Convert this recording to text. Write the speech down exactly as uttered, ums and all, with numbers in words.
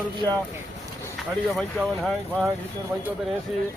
રૂપિયા અઢીસો પંચાવન, સાઠ, બાસઠ, સિત્તેર, પંચોતેર, એંસી.